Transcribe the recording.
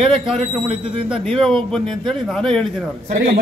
ಬೇರೆ ಕಾರ್ಯಕ್ರಮಗಳು ಇದ್ದಿದ್ದರಿಂದ ನೀವೇ ಹೋಗಿ ಬನ್ನಿ ಅಂತೇಳಿ ನಾನೇ ಹೇಳಿದ್ದೀನಿ ಅವ್ರಿಗೆ.